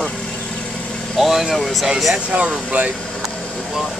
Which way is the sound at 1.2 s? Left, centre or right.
Centre.